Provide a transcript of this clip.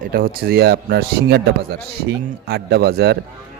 এটা হচ্ছে যে আপনার সিংআড্ডা বাজার, সিং আড্ডা বাজার।